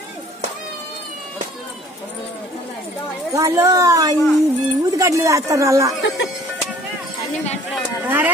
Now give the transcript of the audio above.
వాళ్ళు ఈ ఊదిగడ్డలు వేస్తారు అలా.